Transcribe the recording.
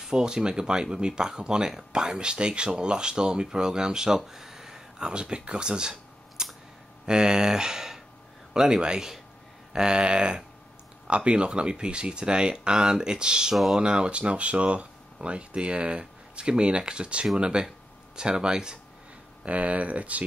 40 megabyte with me backup on it by mistake, so I lost all my programs, so I was a bit gutted. Well, anyway, I've been looking at my PC today and it's sore now. It's now sore. Like the it's giving me an extra 2 and a bit terabyte. It's